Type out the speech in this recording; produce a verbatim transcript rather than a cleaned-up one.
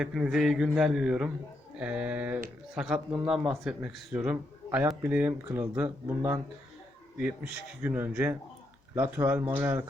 Hepinize iyi günler diliyorum. Ee, sakatlığımdan bahsetmek istiyorum. Ayak bileğim kırıldı. Bundan yetmiş iki gün önce lateral malleolus.